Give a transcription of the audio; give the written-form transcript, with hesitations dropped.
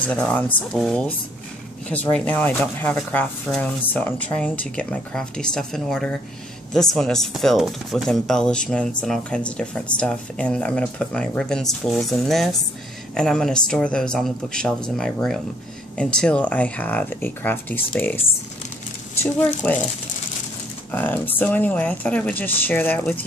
That are on spools, because right now I don't have a craft room, so I'm trying to get my crafty stuff in order. This one is filled with embellishments and all kinds of different stuff, and I'm going to put my ribbon spools in this, and I'm going to store those on the bookshelves in my room until I have a crafty space to work with. So anyway, I thought I would just share that with you.